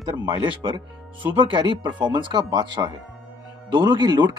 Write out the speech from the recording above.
Mileage पर super carry performance का बादशाह है। दोनों की लोड।